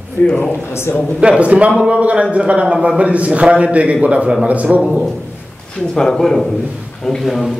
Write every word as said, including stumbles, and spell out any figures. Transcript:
Yo. Parce que Mamadou Baba gana ntir kada ngamba majlis kharange tege ko da fulan magar sababu ko. Sin para ko ro ko.